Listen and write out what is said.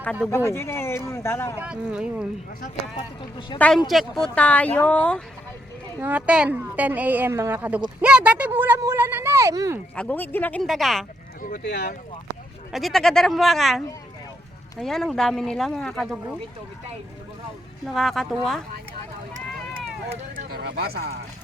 Kadugo. Ayun. Time check po tayo. Mga 10 a.m. mga kadugo. Nya, dati mula-mula na na eh. Agungit di makindaga. Aji taga Daramuangan. Ayan, ang dami nila mga kadugo. Nakakatuwa. Karabasa.